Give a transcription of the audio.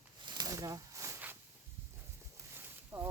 Voilà.